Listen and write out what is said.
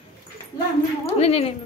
नहीं, नहीं, नहीं।